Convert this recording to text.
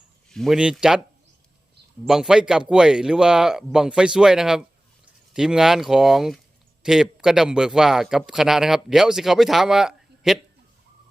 มื้อนี้จัด บั้งไฟกาบกล้วย หรือว่าบั้งไฟส่วยนะครับ ทีมงานของเทพกระดำเบิกฟ้ากับคณะนะครับ เดี๋ยวสิเข้าไปถามว่าเฮ็ด